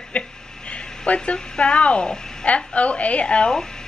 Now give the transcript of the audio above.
What's a foal? F-O-A-L?